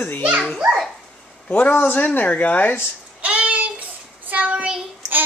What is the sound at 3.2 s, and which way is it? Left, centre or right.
Child singing, right.